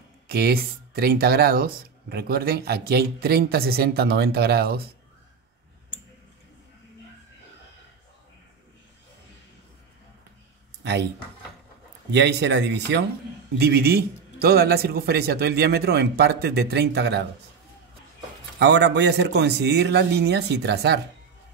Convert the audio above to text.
que es 30 grados. Recuerden, aquí hay 30, 60, 90 grados. Ahí. Ya hice la división. Dividí toda la circunferencia, todo el diámetro en partes de 30 grados. Ahora voy a hacer coincidir las líneas y trazar.